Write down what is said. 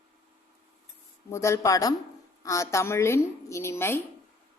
முதல் பாடம் தமிழின் இனிமை.